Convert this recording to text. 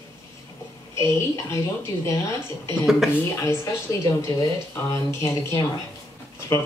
A, I don't do that, and B, I especially don't do it on candid camera.